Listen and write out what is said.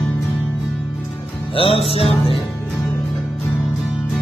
Of something.